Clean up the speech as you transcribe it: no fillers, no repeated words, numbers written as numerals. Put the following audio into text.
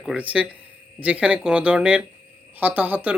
করেছে, যেখানে কোনো ধরনের হতাহতের।